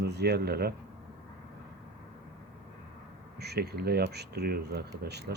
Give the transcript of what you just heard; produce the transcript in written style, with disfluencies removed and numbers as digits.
Yerlere bu şekilde yapıştırıyoruz arkadaşlar.